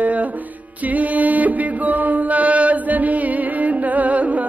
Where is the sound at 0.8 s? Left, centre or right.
Right.